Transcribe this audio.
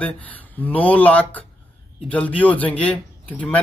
9 लाख जल्दी हो जाएंगे, क्योंकि मैंने।